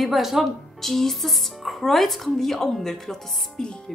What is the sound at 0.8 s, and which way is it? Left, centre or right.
A woman's voice, centre.